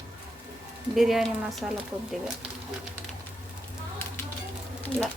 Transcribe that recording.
బిర్యానీ మసాలా కొద్దిగా, ఇలా.